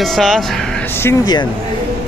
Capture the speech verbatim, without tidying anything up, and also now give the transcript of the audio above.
Sa Xindian.